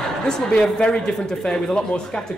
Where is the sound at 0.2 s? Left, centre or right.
Centre.